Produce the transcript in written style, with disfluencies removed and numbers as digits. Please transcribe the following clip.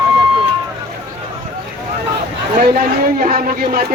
महिलांनी यहाँ मुगी माते।